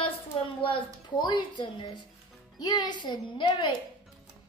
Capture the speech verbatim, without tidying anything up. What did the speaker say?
Mushroom was poisonous. You should never.